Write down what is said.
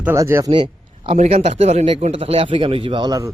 তারা যে আপনি আমেরিকান থাকতে পারেন, 1 ঘন্টা থাকলে আফ্রিকান হয়ে যাবা ওলার।